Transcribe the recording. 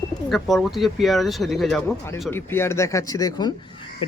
পরবর্তী যে পেয়ার আছে সেদিকে যাবো। আরেকটি পেয়ার দেখাচ্ছি, দেখুন।